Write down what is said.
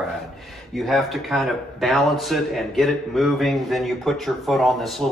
You have to kind of balance it and get it moving. Then you put your foot on this little